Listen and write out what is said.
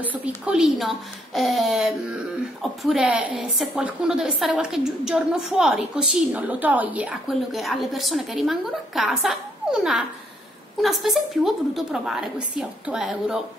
Questo piccolino, oppure se qualcuno deve stare qualche giorno fuori, così non lo toglie alle persone che rimangono a casa, una spesa in più, ho voluto provare questi 8 euro.